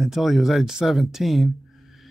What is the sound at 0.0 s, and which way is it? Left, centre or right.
Speech, centre.